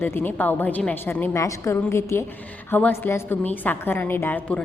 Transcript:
पद्धतीने पावभाजी मॅशरने मॅश करून घेते. हवं असल्यास तुम्ही साखर आणि डाळ पूर्ण.